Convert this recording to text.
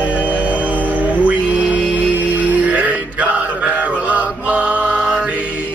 We ain't got a barrel of money.